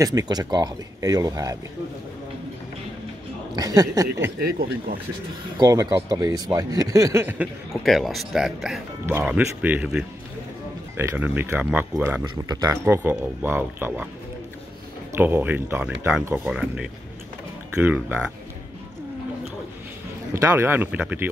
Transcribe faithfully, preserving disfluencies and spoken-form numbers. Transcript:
Mites Mikko se kahvi? Ei ollut häävi. Ei, ei, ei kovin kaksista. Kolme kautta viisi vai? Kokeillaan tätä. Valmis pihvi. Eikä nyt mikään makuelämys, mutta tää koko on valtava. Toho hintaan, niin tän kokoinen, niin kyllä. No tää oli ainut, mitä piti.